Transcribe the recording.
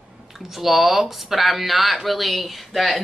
Vlogs, but I'm not really that.